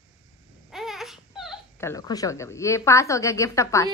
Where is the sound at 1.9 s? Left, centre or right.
Centre.